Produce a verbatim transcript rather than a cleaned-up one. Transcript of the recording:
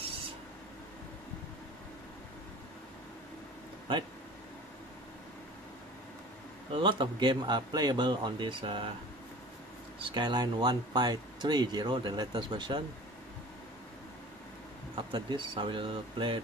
Right, a lot of games are playable on this uh, Skyline one five three zero, the latest version. After this, I will play.